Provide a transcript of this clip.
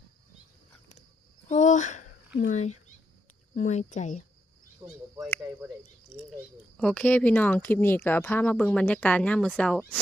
โอ้ยเมื่อย เมื่อยใจ โอเคพี่น้อง คลิปนี้ก็พามาเบิ่งบรรยากาศยามมื้อเช้า